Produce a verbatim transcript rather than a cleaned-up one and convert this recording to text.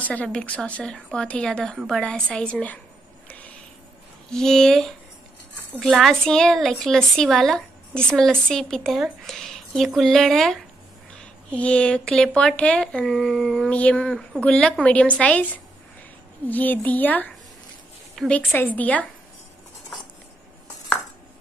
Saucer है, big saucer, बहुत ही ज़्यादा बड़ा है साइज में। ये ग्लास ही है लाइक लस्सी वाला, जिसमें लस्सी पीते हैं। ये कुल्हड़ है, ये क्ले पॉट है, ये गुल्लक मीडियम साइज, ये दिया बिग साइज दिया।